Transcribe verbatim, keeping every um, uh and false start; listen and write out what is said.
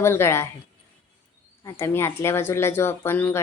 Double गळा आहे. आता मी आतल्या बाजूला जो आपण गळा.